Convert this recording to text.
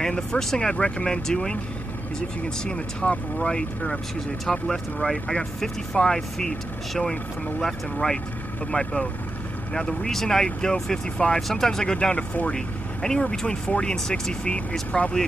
And the first thing I'd recommend doing is, if you can see in the top right, or excuse me, top left and right, I got 55 feet showing from the left and right of my boat. Now the reason I go 55, sometimes I go down to 40. Anywhere between 40 and 60 feet is probably a